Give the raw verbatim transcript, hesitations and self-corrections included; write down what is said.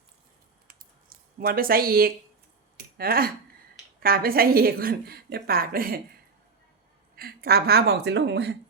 มวนไปใส่อีก ฮะ กาบไปใส่อีกคนได้ปากเลย กาบหาบอกจะลงมา